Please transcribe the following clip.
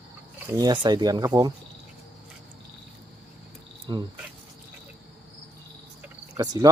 นี่ใส่เดือนครับผม ก็สิ